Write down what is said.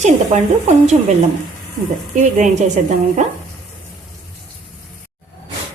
చింతపండు, కొంచెం బెల్లం, అంతే. ఇవి గ్రైండ్ చేసేద్దాం ఇంకా.